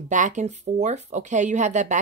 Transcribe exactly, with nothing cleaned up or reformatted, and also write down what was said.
Back and forth, okay? You have that back.